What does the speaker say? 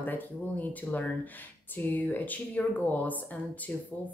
That you will need to learn to achieve your goals and to fulfill.